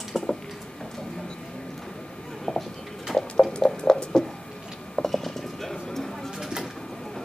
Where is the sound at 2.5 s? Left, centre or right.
Centre.